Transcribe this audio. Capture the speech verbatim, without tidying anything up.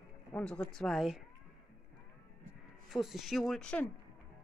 Unsere zwei Fussig Julchen.